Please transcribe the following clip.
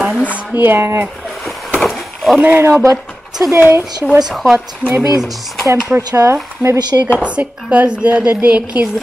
Yeah. Oh, I don't know, but today she was hot. Maybe it's just temperature. Maybe she got sick because the other day kids.